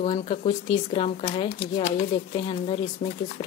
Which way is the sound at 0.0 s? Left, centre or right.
Left.